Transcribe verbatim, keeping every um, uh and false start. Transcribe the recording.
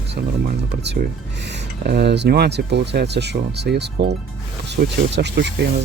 Все нормально працює. Е, З нюансів виходить, що це є скол. По суті, оця штучка, я не